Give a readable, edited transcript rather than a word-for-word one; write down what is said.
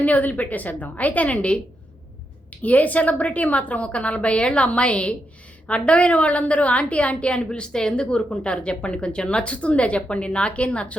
వదిలిపెట్టేసేద్దాం. అయితేనండి, ఏ సెలబ్రిటీ మాత్రం ఒక 40 ఏళ్ల అమ్మాయి అడ్డమైన వాళ్ళందరూ ఆంటీ ఆంటీ అని పిలిస్తే ఎందుకు ఊరుకుంటారు చెప్పండి? కొంచెం నచ్చుతుందా చెప్పండి? నాకేం నచ్చదు.